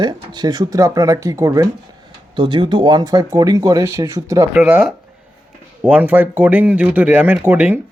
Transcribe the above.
সেই সূত্রে আপনারা কি করবেন, তো যেহেতু 1-5 কোডিং করে, সেই সূত্রে আপনারা 1-5 কোডিং, যেহেতু র্যামের কোডিং।